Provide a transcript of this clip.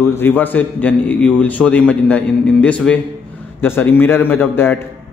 Reverse it, then you will show the image in this way, just a mirror image of that.